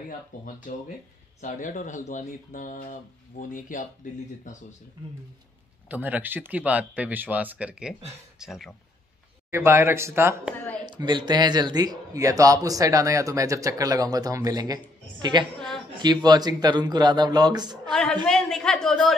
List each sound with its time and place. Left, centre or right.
0.3 s speech: left
5.9 s a woman's voice: centre
18.3 s a woman's voice: centre